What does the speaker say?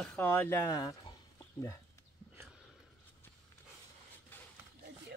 خاله. نه.